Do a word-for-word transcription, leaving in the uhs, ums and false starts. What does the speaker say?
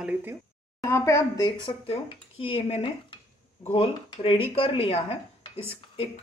लेती हूँ। यहाँ पे आप देख सकते हो कि ये मैंने घोल रेडी कर लिया है। इस एक।